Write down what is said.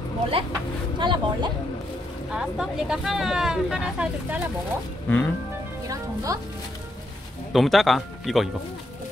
먹을래? 잘라 먹을래? 알았어. 그러니까 하나 사주고 잘라 먹어. 응. 이런 정도? 너무 작아. 이거.